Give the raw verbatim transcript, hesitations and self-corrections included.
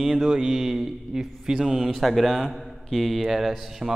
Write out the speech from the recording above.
E, e fiz um Instagram que era, se chamava